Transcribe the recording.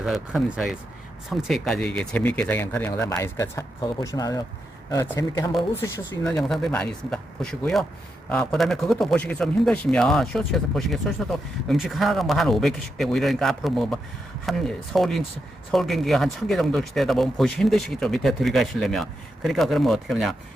큰 저희 성체까지 이게 재밌게 저기 그런 영상 많이 있으니까 그거 보시면 재밌게 한번 웃으실 수 있는 영상들이 많이 있습니다. 보시고요. 그 다음에 그것도 보시기 좀 힘드시면 쇼츠에서 보시기, 쇼츠도 음식 하나가 뭐 한 500개씩 되고 이러니까 앞으로 뭐 한 서울 경기가 한 1000개 정도씩 되다 보면 보시 힘드시겠죠. 밑에 들어가시려면. 그러니까 그러면 어떻게 하냐.